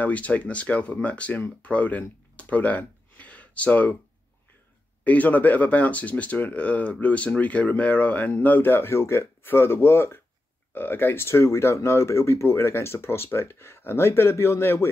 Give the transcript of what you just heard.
He's taken the scalp of Maxim Prodan. So he's on a bit of a bounce, is Mr. Luis Enrique Romero, and no doubt he'll get further work against who we don't know, but he'll be brought in against a prospect, and they better be on their